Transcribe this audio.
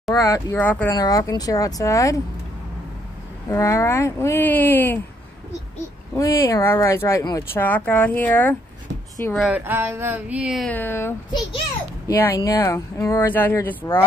You rocking on the rocking chair outside? All right, wee. Wee. And Rarai's writing with chalk out here. She wrote, I love you. To you. Yeah, I know. And Aurora's out here just rocking.